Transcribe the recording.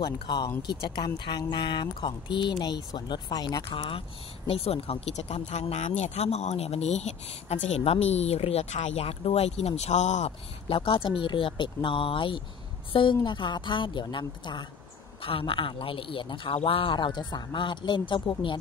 วนของกิจกรรมทางน้ำของที่ในสวนรถไฟนะคะ ในส่วนของกิจกรรมทางน้ำเนี่ยถ้ามองเนี่ยวันนี้นำจะเห็นว่ามีเรือคายักด้วยที่นำชอบ แล้วก็จะมีเรือเป็ดน้อย ซึ่งนะคะถ้าเดี๋ยวนำจะ พามาอ่านรายละเอียดนะคะ ว่าเราจะสามารถเล่นเจ้าพวกนี้